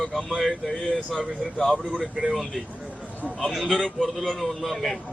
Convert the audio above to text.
ఒక అమ్మాయి అయితే ఐఏఎస్ ఆఫీసర్ అయితే ఆవిడ కూడా ఇక్కడే ఉంది. అందరూ బురదలోనే ఉన్నాం మేము.